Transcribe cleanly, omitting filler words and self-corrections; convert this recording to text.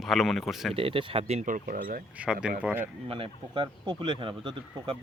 ভালো মনে করছেন? এটা 7 দিন পর করা যায়। 7 দিন পর। মানে পোকার পপুলেশন হবে, যদি পোকা।